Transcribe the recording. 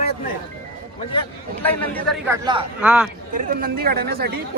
येत नाही. म्हणजे कुठलाही नंदी जरी घडला तरी तो नंदी घडवण्यासाठी.